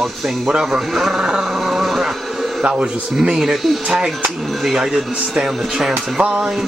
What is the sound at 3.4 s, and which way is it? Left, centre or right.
A man's voice, centre.